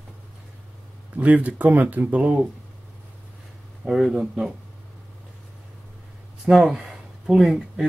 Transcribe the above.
Leave the comment in below. I really don't know. It's now pulling.